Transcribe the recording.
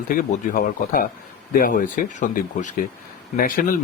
থেকে বদলি হওয়ার কথা দেওয়া হয়েছে সন্দীপ ঘোষকে। ন্যাশনাল।